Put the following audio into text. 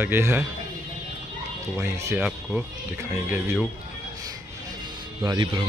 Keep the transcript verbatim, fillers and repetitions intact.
आगे है, तो वहीं से आपको दिखाएंगे व्यू। बारी।